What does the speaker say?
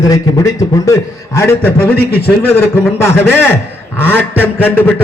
முடித்துக் கொண்டு அடுத்த பகுதிக்கு செல்வதற்கு முன்பாகவே ஆட்டம் கண்டுபிட்டு.